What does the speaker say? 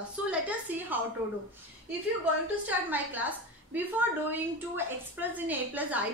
So let us see how to do. If you're going to start my class, before doing to express in A plus I